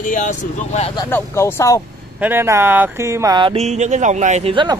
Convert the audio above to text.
Thì sử dụng hệ dẫn động cầu sau. Thế nên là khi mà đi những cái dòng này thì rất là